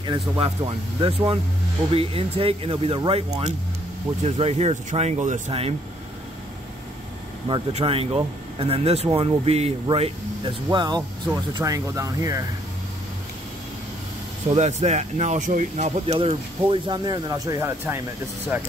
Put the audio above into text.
And it's the left one. This one will be intake, and it'll be the right one, which is right here. It's a triangle this time. Mark the triangle. And then this one will be right as well, so it's a triangle down here. So that's that. Now I'll show you, now I'll put the other pulleys on there, and then I'll show you how to time it just a second.